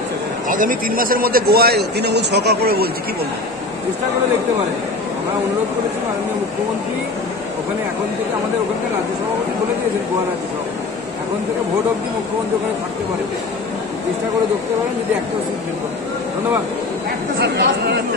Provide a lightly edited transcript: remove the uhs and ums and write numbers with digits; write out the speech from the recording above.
আগামী 3 মাসের মধ্যে গোয়ায় তৃণমূল সরকার করে বলছি, কি বলবেন? চেষ্টা করে দেখতে পারেন। আমরা অনুরোধ করেছি মাননীয় মুখ্যমন্ত্রী ওখানে এখন থেকে, আমাদের ওখানকার রাজ্য সভাপতি বলে দিয়েছেন, গোয়া রাজ্য সভাপতি, এখন থেকে ভোট অব্দি মুখ্যমন্ত্রী ওখানে থাকতে পারেন। চেষ্টা করে দেখতে পারেন যদি একটা সিট বের করেন। ধন্যবাদ।